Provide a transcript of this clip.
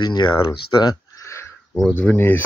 Один ярус, да? Вот вниз.